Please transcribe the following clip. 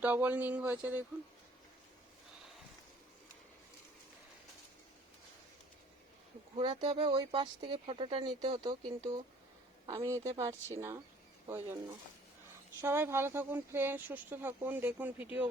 Double Ning হয়েছে দেখুন। ঘোরাতে হবে, ওই পাশ থেকে ফটোটা নিতে হতো, কিন্তু আমি নিতে পারছি না ওই জন্য। সবাই ভালো থাকুন ফ্রেন্ড, সুস্থ থাকুন। দেখুন ভিডিও।